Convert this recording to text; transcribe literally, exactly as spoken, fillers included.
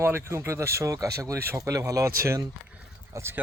আলাইকুম প্রিয় দর্শক, আশা করি সকলে ভালো আছেন। আজকে।